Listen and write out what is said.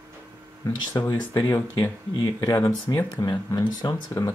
На часовые стрелки и рядом с метками нанесем.